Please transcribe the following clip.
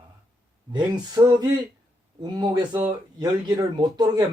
냉습이 운목에서 열기를 못 들어오게.